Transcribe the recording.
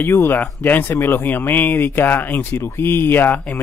Ayuda ya en semiología médica, en cirugía, en